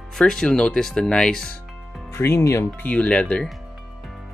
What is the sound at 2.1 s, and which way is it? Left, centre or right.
Speech, left.